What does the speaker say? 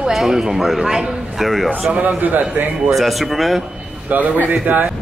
Tell me if I'm right or wrong. There we go. Some of them do that thing where... Is that Superman? The other way they die.